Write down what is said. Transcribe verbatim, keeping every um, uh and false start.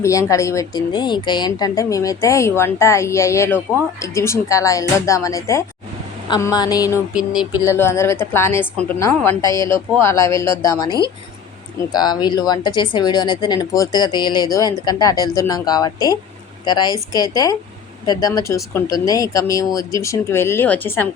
బియ్యం కడిగి పెట్టింది. ఇంకా ఏంటంటే మేమైతే ఈ వంట అయ్యి అయ్యేలోపు ఎగ్జిబిషన్కి అలా వెళ్ళొద్దామని అయితే అమ్మ, నేను, పిన్ని, పిల్లలు అందరూ అయితే ప్లాన్ వేసుకుంటున్నాం, వంట అయ్యేలోపు అలా వెళ్ళొద్దామని. ఇంకా వీళ్ళు వంట చేసే వీడియోనైతే నేను పూర్తిగా తీయలేదు, ఎందుకంటే అటు వెళ్తున్నాం కాబట్టి. ఇంకా రైస్కి అయితే పెద్దమ్మ చూసుకుంటుంది. ఇక మేము ఎగ్జిబిషన్కి వెళ్ళి వచ్చేసాం.